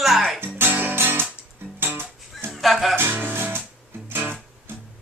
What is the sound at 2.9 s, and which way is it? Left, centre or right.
Music, right.